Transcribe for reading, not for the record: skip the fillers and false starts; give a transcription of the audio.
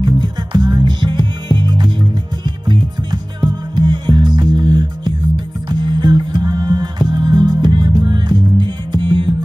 Can feel that body shake and the heat between your legs. You've been scared of love and what it did to you.